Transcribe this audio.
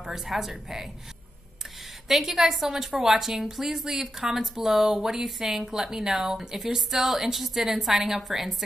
Hazard pay. Thank you guys so much for watching. Please leave comments below. What do you think? Let me know. If you're still interested in signing up for